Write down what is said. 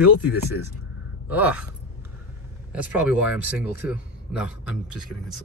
Filthy this is. Ugh. That's probably why I'm single too. No, I'm just kidding. It's